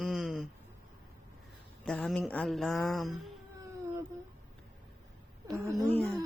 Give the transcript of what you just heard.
Daming alam. Paano yan?